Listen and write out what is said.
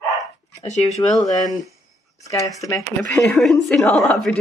As usual, Sky has to make an appearance in all our videos.